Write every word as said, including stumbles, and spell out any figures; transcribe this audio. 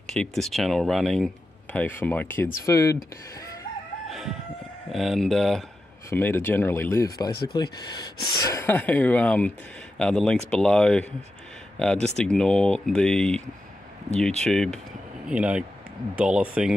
Keep this channel running, pay for my kids' food, and uh, for me to generally live, basically. So um, uh, the links below, uh, just ignore the YouTube, you know, dollar thing.